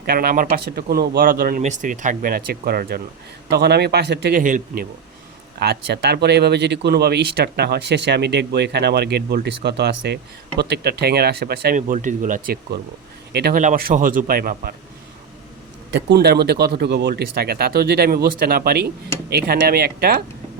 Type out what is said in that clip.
কারণ আমার পাশে তো কোনো বড় ধরনের মিস্ত্রি থাকবে না চেক করার জন্য, তখন আমি পাশের থেকে হেল্প নেব। আচ্ছা, তারপরে এভাবে যদি কোনোভাবে স্টার্ট না হয়, শেষে আমি দেখব এখানে আমার গেট ভোল্টেজ কত আছে, প্রত্যেকটা ঠ্যাঙের আশেপাশে আমি ভোল্টেজগুলো চেক করব। এটা হলো আমার সহজ উপায় মাপার। তো কোনটার মধ্যে কতটুকু ভোল্টেজ থাকে তাতেও যদি আমি বুঝতে না পারি, এখানে আমি একটা